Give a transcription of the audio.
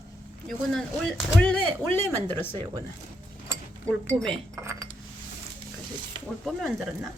요거는 원래 만들었어요. 요거는 올 봄에. 그래서 올 봄에 만들었나?